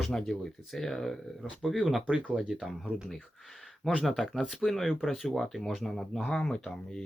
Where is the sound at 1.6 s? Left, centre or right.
Centre.